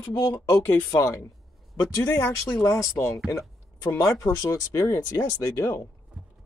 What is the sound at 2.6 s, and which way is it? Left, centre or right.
Speech, left.